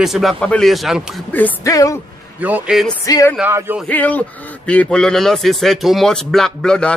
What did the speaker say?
The black population. Be still. You insane or you ill. People unu nuh see seh too much black blood a